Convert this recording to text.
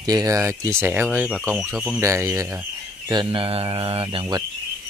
Chia sẻ với bà con một số vấn đề trên đàn vịt.